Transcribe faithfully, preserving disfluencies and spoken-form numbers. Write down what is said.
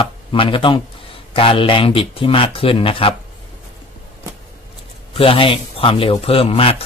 มันก็ต้องการแรงบิดที่มากขึ้นนะครับ เพื่อให้ความเร็วเพิ่มมาก